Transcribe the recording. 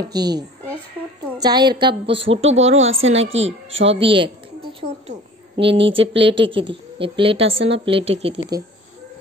কি চায়ের কাপ ছোট বড় আছে নাকি সবই এক? নিচে প্লেটে কে দি, এই প্লেট আছে না, প্লেটে কে দিতে।